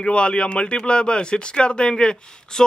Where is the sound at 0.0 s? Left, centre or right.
Left.